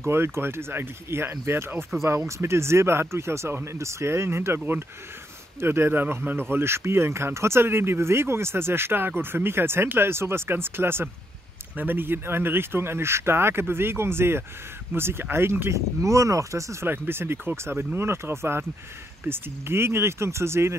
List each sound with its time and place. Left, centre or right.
0.0 s speech: right
15.7 s speech: right
16.8 s speech: right